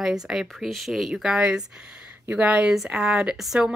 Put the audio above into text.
I appreciate you guys. You guys add so